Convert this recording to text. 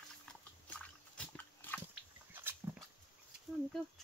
Ano ito?